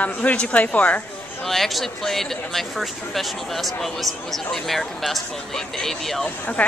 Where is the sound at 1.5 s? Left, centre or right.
Centre.